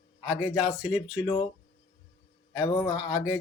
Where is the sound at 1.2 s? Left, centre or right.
Centre.